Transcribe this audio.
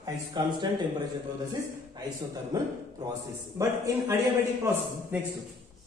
Constant temperature process is isothermal process. But in adiabatic process, next.